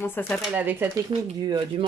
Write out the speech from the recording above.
Ça s'appelle avec la technique du